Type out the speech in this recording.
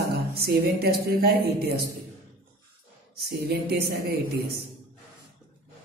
सांगा, 70 असतोय काय 80 असतोय? 70S आहे का 80S?